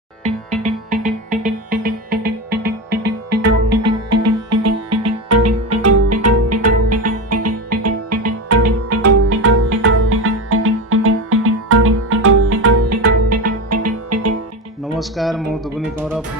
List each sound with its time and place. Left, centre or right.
0.2 s music: centre
4.1 s music: right
15.0 s music: centre